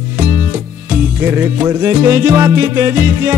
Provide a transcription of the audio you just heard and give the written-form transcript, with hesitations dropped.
Y que recuerde que yo a ti te dije.